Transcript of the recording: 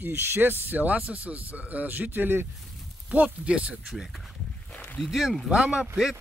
6 села са с жители под 10 човека. Един, двама, пет.